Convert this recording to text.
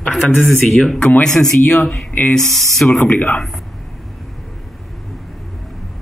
Bastante sencillo. Como es sencillo, es súper complicado.